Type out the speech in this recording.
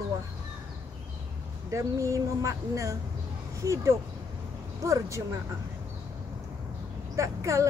Demi memakna hidup berjemaah. Tatkala.